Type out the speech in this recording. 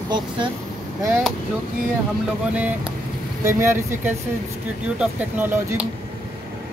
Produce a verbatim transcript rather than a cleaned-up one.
Boxer है जो कि हम लोगों ने Temiya Rishikesh institute of technology.